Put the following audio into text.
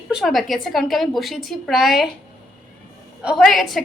একটু সময় বাকি আছে, কারণ কি আমি বসিয়েছি প্রায় হয়ে গেছে।